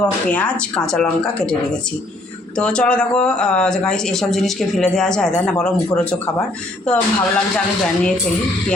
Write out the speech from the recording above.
পেঁয়াজ, কাঁচা লঙ্কা কেটে রেখেছি। তো চলো দেখো গাইস, এসব জিনিসকে ফেলে দেওয়া যায়, তাই না বলো? মুখরোচক খাবার। তো ভাবলাম যে আমি বানিয়ে ফেলি।